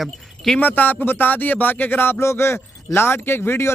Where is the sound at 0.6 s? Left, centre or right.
Left.